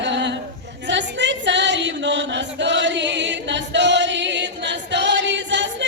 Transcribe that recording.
Засни, царівно, на столі, на столі, на столі, засни.